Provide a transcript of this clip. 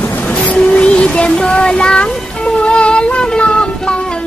虽然无人陪咱南拜。